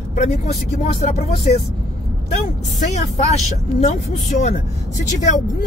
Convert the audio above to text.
Para mim conseguir mostrar para vocês. Então, sem a faixa não funciona. Se tiver algum